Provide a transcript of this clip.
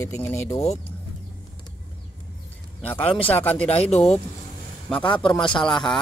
Ingin hidup. Nah, kalau misalkan tidak hidup, maka permasalahan.